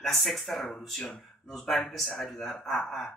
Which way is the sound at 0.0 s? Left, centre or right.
Centre.